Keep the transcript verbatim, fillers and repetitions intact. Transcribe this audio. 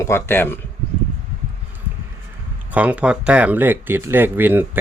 พ่อแต้ม ของพ่อแต้มเลขติดเลขวิน